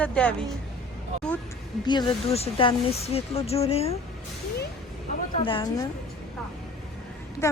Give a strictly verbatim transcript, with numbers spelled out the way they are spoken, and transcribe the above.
Дев'ять. Тут біле дуже денне світло, Джулія. Денне.